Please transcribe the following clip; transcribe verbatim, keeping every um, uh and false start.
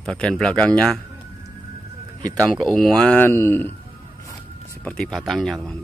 Bagian belakangnya hitam keunguan seperti batangnya teman-teman.